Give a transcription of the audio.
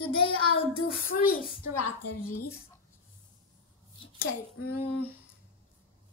Today I'll do three strategies. Okay.